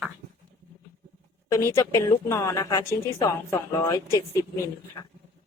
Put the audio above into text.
ตัวนี้จะเป็นลูกนอนนะคะ ชิ้นที่2 270 มิลค่ะ